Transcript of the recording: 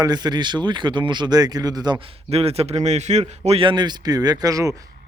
Сергій Шелудько, тому що деякі люди там дивляться прямий ефір. Ой, я не вспів. Я кажу.